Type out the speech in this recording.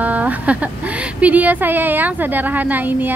Video saya yang sederhana ini ya.